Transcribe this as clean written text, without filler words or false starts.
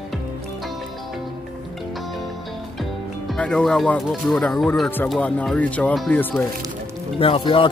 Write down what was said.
Right now we are walk up the road and roadworks are going now reach our place where I have to ask.